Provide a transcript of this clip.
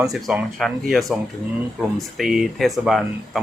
12 ชั้นที่จะส่งถึงกลุ่มสตรีเทศบาลตำ